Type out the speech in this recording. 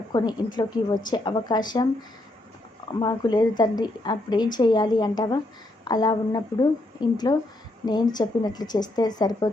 కొని ఇంట్లోకి వచ్చే అవకాశం మాకు లేదు తండ్రి. అప్పుడు ఏం చేయాలి అంటావా? అలా ఉన్నప్పుడు ఇంట్లో నేను చెప్పినట్లు చేస్తే సరిపోతుంది.